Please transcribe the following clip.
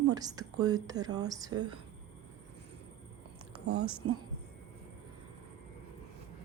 Номер з такою терасою. Класно.